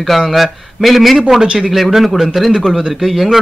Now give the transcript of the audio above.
இருக்காங்க. மேலும் இது போன்ற செய்திகளை உடனுக்குடன் தெரிந்து கொள்வதற்கு எங்களோட